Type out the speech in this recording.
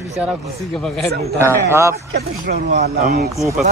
बेचारा कुर्सी के बगैर बैठा। हाँ, आप? हम को।